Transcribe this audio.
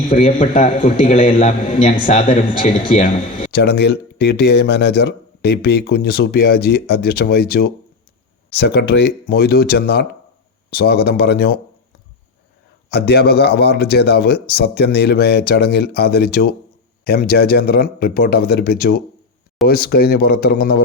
പ്രിയപ്പെട്ട കുട്ടികളെയെല്ലാം ഞാൻ സാദരം ക്ഷണിക്കുകയാണ്. ചടങ്ങിൽ TTI manager TP Kunjusoopy Haji അധ്യക്ഷം വഹിച്ചു. സെക്രട്ടറി മൊയ്തു ചെന്നാട് സ്വാഗതം പറഞ്ഞു. അധ്യാപക അവാർഡ് ജേതാവ് സത്യൻ നീലിമയെ ചടങ്ങിൽ ആദരിച്ചു. എം ജയചന്ദ്രൻ റിപ്പോർട്ട് അവതരിപ്പിച്ചു. കോഴ്സ് കഴിഞ്ഞ് പുറത്തിറങ്ങുന്നവർ.